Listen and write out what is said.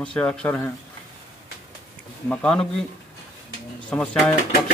समस्या अक्सर हैं। मकानों की समस्याएं।